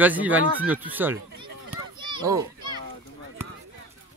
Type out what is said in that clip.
Vas-y, Valentino, tout seul. Oh.